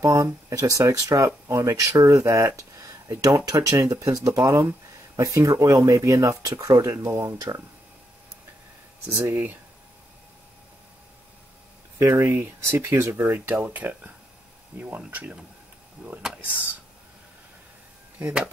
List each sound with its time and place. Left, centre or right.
0.0 s speech: right
2.0 s speech: right
3.3 s speech: right
7.2 s speech: right
9.1 s speech: right
12.0 s speech: right
13.5 s speech: right